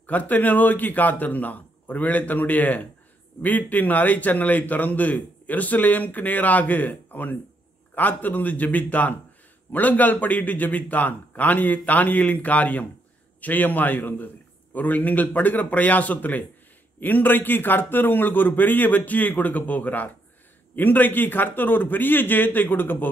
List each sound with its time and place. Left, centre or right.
0.0 s a man's voice: left